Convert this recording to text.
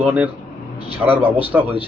ছাড়ার ব্যবস্থা হয়েছে।